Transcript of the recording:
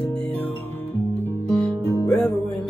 It all. A river in